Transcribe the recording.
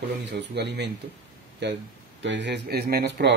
Colonizó su alimento, ya, entonces es menos probable.